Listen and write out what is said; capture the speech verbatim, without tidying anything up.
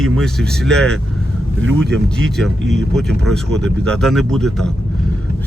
Мысли вселяє людям, дітям, і потім происходит біда. Да не буде так.